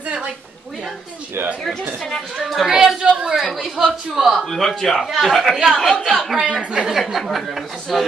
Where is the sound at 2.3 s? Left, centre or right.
Centre.